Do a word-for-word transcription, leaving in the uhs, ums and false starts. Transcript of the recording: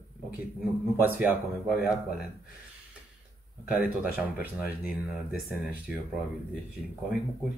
Ok, nu, nu poate fi Aquaman, probabil Aqualad, care e tot așa un personaj din desene, știu eu, probabil, și din comic book-uri.